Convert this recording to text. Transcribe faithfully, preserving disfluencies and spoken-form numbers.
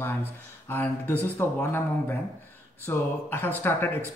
Plants, and this is the one among them. So I have started.